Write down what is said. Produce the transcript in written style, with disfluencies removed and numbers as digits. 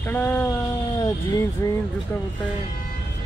Jeans वीन्स जूते वूते।